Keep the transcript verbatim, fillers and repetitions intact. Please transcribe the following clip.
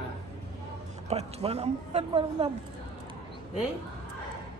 Rapaz, tu vai namorar, não vai namorar. Hein?